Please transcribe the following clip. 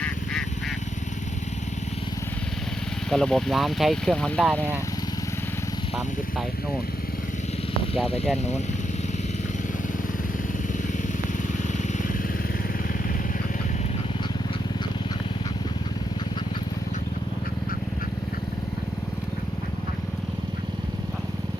ก็ระบบน้ำใช้เครื่อง Honda เนี่ยฮะ ปั๊มขึ้นไปนู่น ยาวไปด้านนู้น